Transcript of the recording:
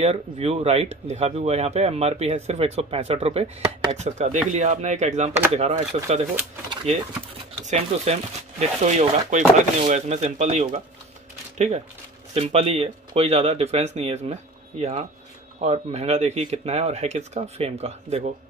View right लिखा भी हुआ है यहाँ पे। MRP है सिर्फ 165 रुपये एक्सेस का। देख लिया आपने, एक एग्जांपल दिखा रहा हूँ एक्सेस का। देखो ये same to same ditto ही होगा, कोई फर्क नहीं होगा इसमें, सिंपल ही होगा, ठीक है, सिंपल ही है, कोई ज़्यादा डिफरेंस नहीं है इसमें यहाँ। और महंगा देखिए कितना है, और है किसका, फेम का। देखो।